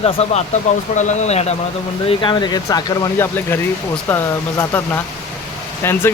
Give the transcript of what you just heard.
जसा आता पाऊस पडायला लागला ना ह्या टायमाला, तर मंडळी काय माहिती काय, चाकरमानी जे आपल्या घरी पोहोचता जातात ना त्यांचं.